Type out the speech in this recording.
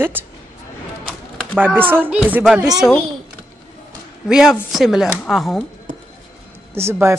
It? By Bissell? Is it by Bissell? We have similar at home. This is by